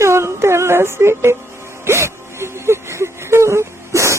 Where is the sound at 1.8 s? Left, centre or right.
Right.